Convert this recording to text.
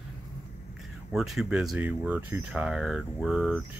We're too busy, we're too tired, we're